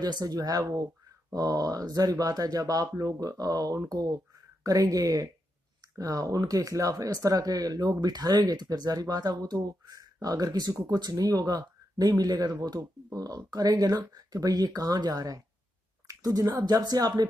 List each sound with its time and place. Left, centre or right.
0.0 s speech: right
16.1 s a sound: right
16.7 s speech: right